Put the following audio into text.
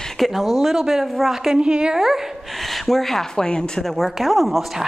Getting a little bit of rocking here. We're halfway into the workout, almost halfway.